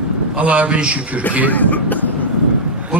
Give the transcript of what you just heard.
Allah'a bin şükür ki.